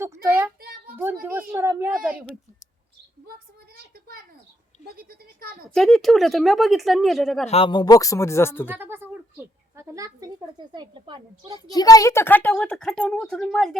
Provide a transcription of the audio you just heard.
दुखतोय. 2 दिवस मला मी आजारी होती. बॉक्स मध्ये नाही तर पानं बघितलं तुम्ही कालच. त्यांनी ठेवलं तर मी बघितलं आणि नेलं तर घरात. हा, मग बॉक्स मध्येच असतो. मग आता बसा हुडकून, आता लागतं इकडच्या साईडला पानं परत. ही काय इथं खटाव होतं, खटावून उचलून माझ्या.